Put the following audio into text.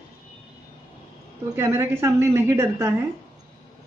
तो कैमरा के सामने नहीं डरता है।